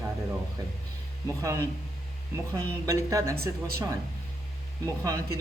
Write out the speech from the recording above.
Harry Roque. Mukhang baliktad ang sitwasyon. Mukhang